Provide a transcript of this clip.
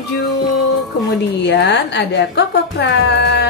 Kemudian ada Koko Krunch.